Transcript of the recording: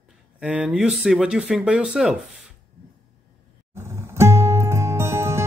And you see what you think by yourself.